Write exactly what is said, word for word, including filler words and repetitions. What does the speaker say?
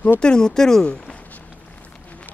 乗ってる乗ってる。